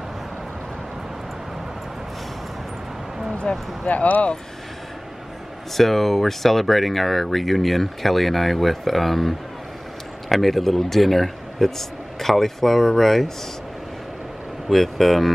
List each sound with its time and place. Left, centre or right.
3.3 s speech: left
5.8 s speech: centre
10.3 s speech: centre
14.7 s speech: centre